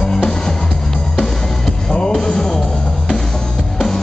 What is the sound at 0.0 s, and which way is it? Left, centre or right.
Music, centre.